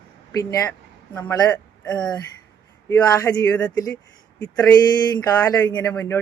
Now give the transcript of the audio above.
പിന്നെ നമ്മൾ വിവാഹ ജീവിതത്തിൽ ഇത്രയും കാലം ഇങ്ങനെ മുന്നോട്ട്.